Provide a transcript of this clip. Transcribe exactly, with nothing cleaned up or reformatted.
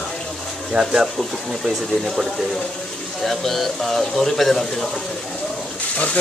यहाँ पे आपको कितने पैसे देने पड़ते हैं? यहाँ पर दो रुपये देना देना पड़ता है। और।